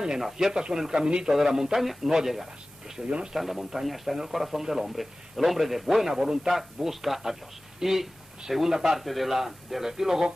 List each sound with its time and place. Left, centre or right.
0.2 s speech: centre
1.0 s a man's voice: right
1.3 s speech: centre